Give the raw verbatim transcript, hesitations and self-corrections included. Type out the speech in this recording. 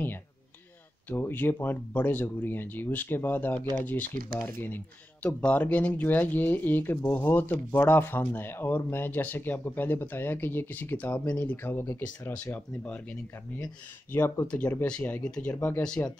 है। तो ये पॉइंट बड़े ज़रूरी हैं जी। उसके बाद आ गया जी इसकी बारगेनिंग। तो बारगेनिंग जो है ये एक बहुत बड़ा फ़न है और मैं जैसे कि आपको पहले बताया कि ये किसी किताब में नहीं लिखा हुआ कि किस तरह से आपने बारगेनिंग करनी है, ये आपको तजर्बे से आएगी। तजर्बा कैसे आता?